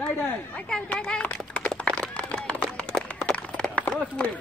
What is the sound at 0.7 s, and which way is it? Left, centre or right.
A child's voice, centre.